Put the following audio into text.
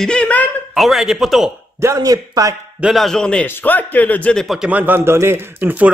Man! Alright, les potos, dernier pack de la journée. Je crois que le dieu des Pokémon va me donner une full.